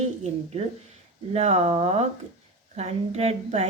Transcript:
Into log 100 by.